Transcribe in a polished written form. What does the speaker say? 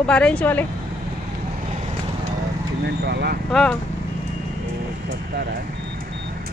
12 inch वाले? Cement वाला? हाँ। वो 70 है।